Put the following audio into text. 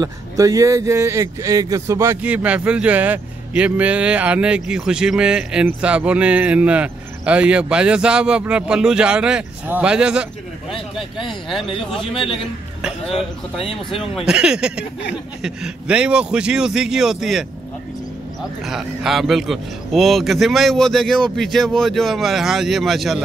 तो ये एक सुबह की महफिल जो है, ये मेरे आने की खुशी में इन साहबों ने ये बाजा साहब अपना पल्लू झाड़ रहे हैं। बाजा साहब है मेरी खुशी में, लेकिन खुताई मुझसे मंगवाई। नहीं, वो खुशी उसी की होती है। हाँ हाँ बिल्कुल। वो कसीम भाई वो देखे, वो पीछे वो जो हमारे, हाँ ये माशाल्लाह।